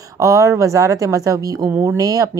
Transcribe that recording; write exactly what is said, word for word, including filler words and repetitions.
और वज़ारत मजहबी उमूर ने अपने।